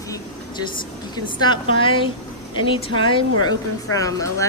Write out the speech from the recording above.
You can stop by anytime. We're open from 11.